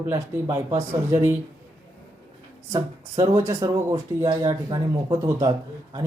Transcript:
Plasty, bypass surgery, सर्वच्या सर्व गोष्टी या या ठिकाणी मोफत होतात आणि.